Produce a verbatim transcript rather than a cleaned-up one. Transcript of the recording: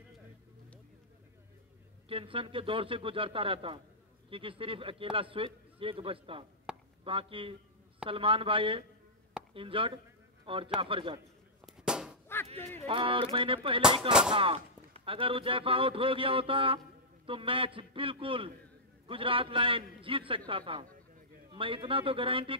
Tension के दौर से गुजरता रहता, क्योंकि सिर्फ अकेला शेख बचता, बाकी सलमान भाई इंजर्ड और जाफर जट। और मैंने पहले ही कहा था, अगर उजैफा आउट हो गया होता तो मैच बिल्कुल गुजरात लायन जीत सकता था। मैं इतना तो गारंटी।